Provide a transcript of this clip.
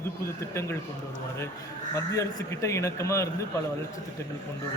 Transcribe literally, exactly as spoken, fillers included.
புது புது திட்டங்கள் கொண்டு வருவார். மத்திய அரசு கிட்ட இணக்கமாக இருந்து பல வளர்ச்சி திட்டங்கள் கொண்டு வருவார்.